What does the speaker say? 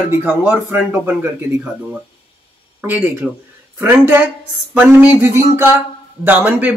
दिखाऊंगा और front open करके दिखा दूंगा। ये देख लो, फ्रंट है स्पन में विविंग का, दामन पे।